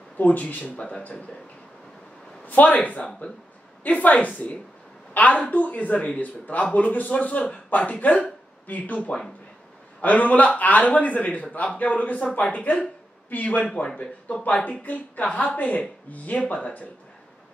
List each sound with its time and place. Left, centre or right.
0.2 s speech: left
2.4 s speech: left